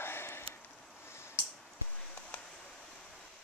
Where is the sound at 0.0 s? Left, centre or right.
Left.